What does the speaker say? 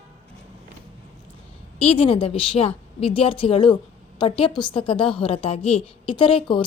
ಈ ದಿನದ ವಿಷಯ ವಿದ್ಯಾರ್ಥಿಗಳು ಪಠ್ಯಪುಸ್ತಕದ ಹೊರತಾಗಿ ಇತರೆ ಕೋರ್ಸ್.